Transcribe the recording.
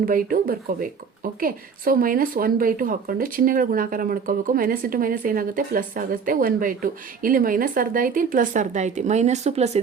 By two ಬರ್ಕೋಬೇಕು. Okay, so -1 by 2 ಹಾಕ್ಕೊಂಡು ಚಿಹ್ನೆಗಳ ಗುಣಾಕಾರ ಮಾಡ್ಕೋಬೇಕು. Minus into minus ಏನಾಗುತ್ತೆ? ಪ್ಲಸ್ ಆಗುತ್ತೆ. 1 ಬೈ 2. ಇಲ್ಲಿ ಮೈನಸ್ ಅರ್ಧ ಐತಿ, ಇಲ್ಲಿ ಪ್ಲಸ್ ಅರ್ಧ ಐತಿ. Minus plus.